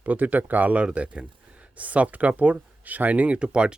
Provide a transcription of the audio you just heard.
প্রতিটা কালার দেখেন, সফট কাপড়, শাইনিং, একটু পার্টি।